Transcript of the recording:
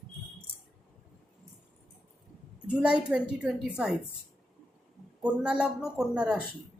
জুলাই 2025, কন্যা লগ্ন, কন্যা রাশি।